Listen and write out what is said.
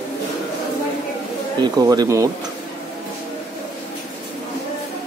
Recovery mode.